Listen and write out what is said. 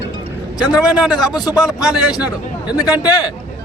చంద్రబాబు నాయుడు అపశుభాలు పాలు చేసినాడు. ఎందుకంటే